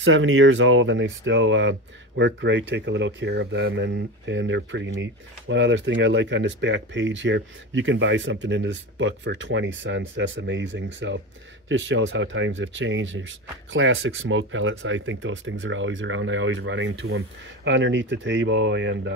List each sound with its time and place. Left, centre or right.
0.0 s speech: right